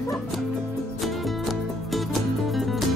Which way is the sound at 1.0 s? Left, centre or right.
Centre.